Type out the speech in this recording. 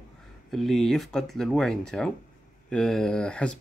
اللي يفقد الوعي نتاعو حسب.